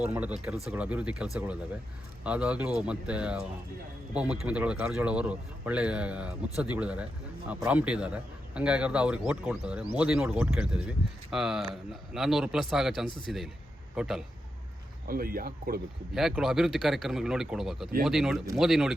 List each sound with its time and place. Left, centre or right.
0.0 s a man's voice: centre
15.0 s speech: right
16.1 s a man's voice: centre